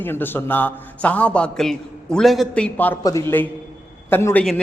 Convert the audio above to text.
என்று சொன்னா, சஹாபாக்கள் உலகத்தை பார்ப்பதில்லை, தன்னுடைய.